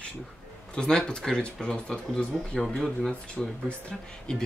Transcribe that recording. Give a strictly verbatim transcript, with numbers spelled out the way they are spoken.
Кто знает, подскажите, пожалуйста, откуда звук «Я убила двенадцать человек» быстро и без.